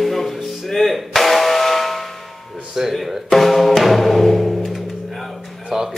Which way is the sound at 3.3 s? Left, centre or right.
Centre.